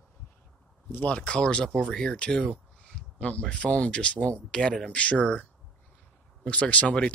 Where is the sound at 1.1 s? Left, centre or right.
Centre.